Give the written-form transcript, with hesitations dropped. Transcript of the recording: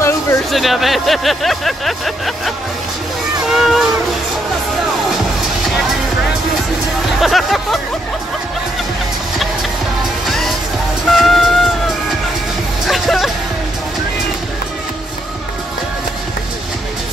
Slow version of it.